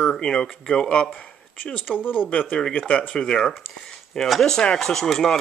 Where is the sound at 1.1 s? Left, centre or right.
Left.